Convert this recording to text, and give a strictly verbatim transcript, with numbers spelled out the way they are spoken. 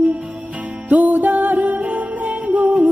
또 다른.